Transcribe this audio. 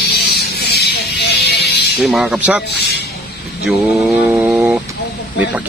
Okay, mga kabsat, medyo may.